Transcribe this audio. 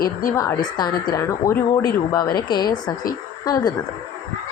എന്നിവ അടിസ്ഥാനത്തിലാണ് 1 കോടി രൂപ വരെ KSFE നൽകുന്നത്.